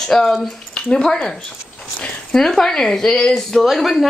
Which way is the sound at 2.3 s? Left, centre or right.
Centre.